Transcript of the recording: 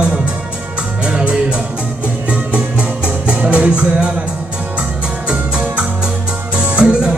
Es la vida. Te lo dice Alan.